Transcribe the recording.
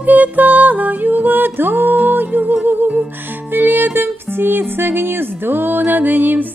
Питалою водою, летом птица гнездо над ним.